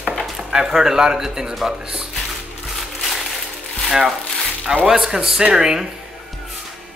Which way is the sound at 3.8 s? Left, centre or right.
Centre.